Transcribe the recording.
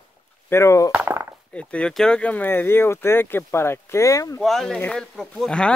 Pero yo quiero que me diga usted que para qué. ¿Cuál es el propósito? Ajá.